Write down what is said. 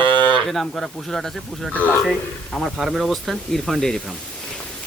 যে নাম করা পশুরহাট আছে, পশুরহাটের পাশেই আমার ফার্মের অবস্থান, ইরফান ডেয়ারি ফার্ম।